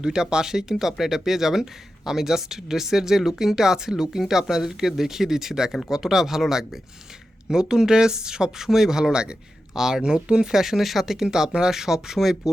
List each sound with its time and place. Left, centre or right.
0.0 s speech: centre